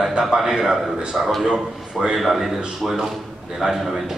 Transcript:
La etapa negra del desarrollo fue la ley del suelo del año